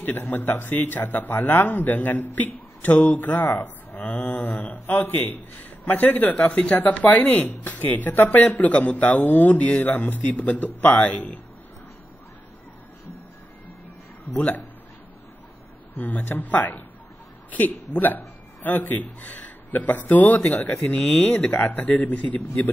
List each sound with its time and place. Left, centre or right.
0.0 s a man's voice: left
11.1 s a man's voice: centre
16.0 s speech: left
20.5 s a man's voice: centre
21.1 s speech: left